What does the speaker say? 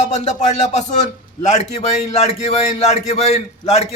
बंद पाडल्यापासून लाडकी बहीण, लाडकी बहीण, लाडकी बहीण, लाडकी.